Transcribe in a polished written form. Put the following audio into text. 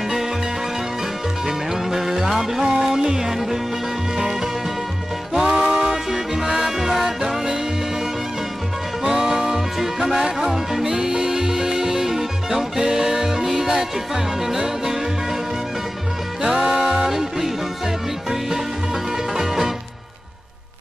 Remember, I'll be lonely and blue. Won't you be my blue-eyed darling? Won't you come back home to me? Don't tell me that you found another. Darling, please don't set me free.